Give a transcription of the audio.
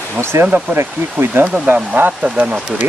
Você anda por aqui cuidando da mata, da natureza?